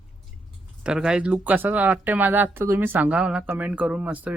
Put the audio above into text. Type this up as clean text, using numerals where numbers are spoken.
तर काही लुक कसा वाटतंय माझा आजचा, तुम्ही सांगा मला कमेंट करून मस्त.